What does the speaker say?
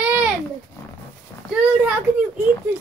In. Dude, how can you eat this?